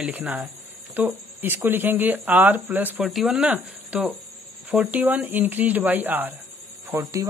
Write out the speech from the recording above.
लिखना है। तो इसको लिखेंगे r plus 41 ना, तो 41 increased by r, 41।